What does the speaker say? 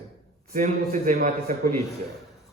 Цим мусить займатися поліція.